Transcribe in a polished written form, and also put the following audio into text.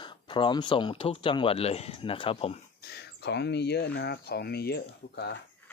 พร้อมส่งทุกจังหวัดเลยนะครับผม ของมีเยอะนะของมีเยอะลูกค้า